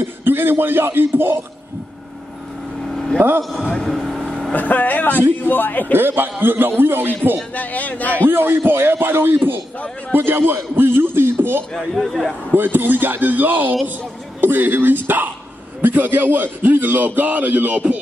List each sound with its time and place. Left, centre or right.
0.0 s speech: right
2.8 s vehicle: centre
3.2 s speech: right
3.4 s speech: centre
3.7 s vehicle: centre
4.6 s a man's voice: left
5.9 s speech: right
7.5 s speech: left
8.1 s speech: right
11.7 s speech: centre
12.5 s speech: right